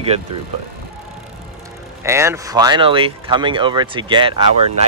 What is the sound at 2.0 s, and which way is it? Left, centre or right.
Speech, centre.